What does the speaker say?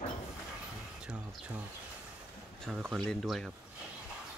ชอบ ชอบ ชอบให้คนเล่นด้วยครับ